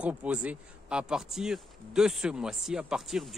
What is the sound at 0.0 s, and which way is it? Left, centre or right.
Speech, centre.